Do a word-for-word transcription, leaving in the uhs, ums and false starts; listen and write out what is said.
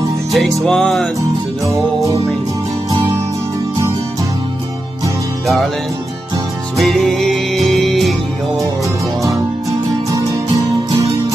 It takes one to know me. Darling, sweetie, you're the one.